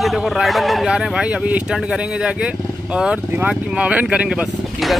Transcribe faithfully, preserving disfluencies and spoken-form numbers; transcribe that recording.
ये देखो राइडर लोग जा रहे हैं भाई, अभी स्टंट करेंगे जाके और दिमाग की माँ बहन करेंगे बस। इधर।